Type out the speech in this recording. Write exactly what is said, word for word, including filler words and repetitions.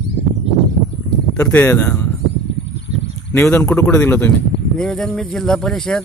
तर ते अं, निवेदन कुठं कुठं दिलं तुम्ही? निवेदन मी जिल्हा परिषद.